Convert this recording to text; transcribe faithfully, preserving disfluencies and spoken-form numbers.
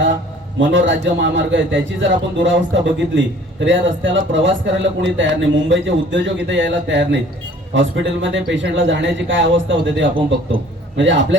मनोर राज्य महामार्ग आहे, त्याची जर आपण दुरावस्था बघितली तर या रस्त्याला प्रवास करायला कोणी तयार नाही. मुंबईचे उद्योजक इथे यायला तयार नाहीत. हॉस्पिटलमध्ये पेशंटला जाण्याची काय अवस्था होते ते आपण बघतो. म्हणजे आपल्या.